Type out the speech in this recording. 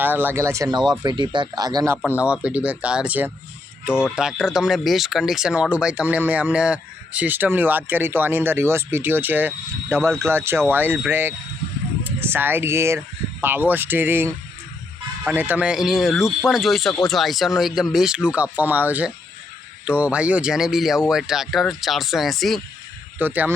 Tyre લાગેલા છે નવા પેટી પેક, આગળના પણ નવા પેટી પેક ટાયર છે. તો ટ્રેક્ટર તમને બેસ્ટ કન્ડિશન વાળું ભાઈ. તમને મેં અમને સિસ્ટમની વાત કરી તો આની અંદર રિવર્સ પીટીઓ છે, ડબલ ક્લચ છે, oil brake, side gear, power steering અને તમે એની લુક પણ જોઈ શકો છો. આઈસરનો એકદમ બેસ્ટ લુક આપવામાં આવે છે. તો ભાઈઓ, જેને બી લેવું હોય ટ્રેક્ટર 480 તો તેમના.